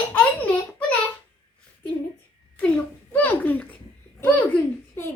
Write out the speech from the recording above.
El mi? Bu ne? Günlük. Günlük. Bu mu günlük? Bu mu günlük?